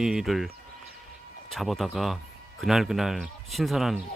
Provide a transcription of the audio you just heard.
잡아다가 그날그날 신선한.